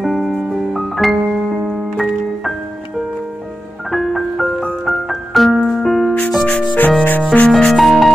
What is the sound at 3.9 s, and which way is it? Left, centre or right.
Music, centre.